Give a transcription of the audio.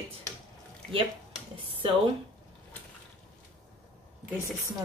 Yep, so this is my